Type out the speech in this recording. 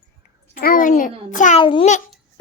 అవును, చాలు.